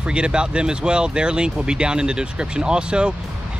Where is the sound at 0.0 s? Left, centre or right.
Right.